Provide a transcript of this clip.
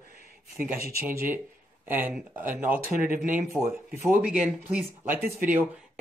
If you think I should change it and an alternative name for it. Before we begin, please like this video.